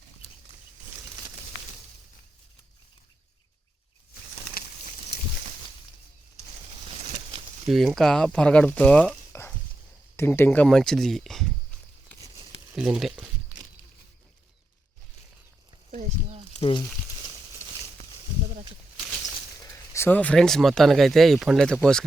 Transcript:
ఇవి ఇంకా పరగడుపుతో తింటే ఇంకా మంచిది ఇవి తింటే. సో ఫ్రెండ్స్, మొత్తానికైతే ఈ పండ్లు అయితే కోసుకు.